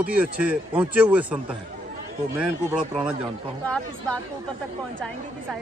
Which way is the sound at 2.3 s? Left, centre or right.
Centre.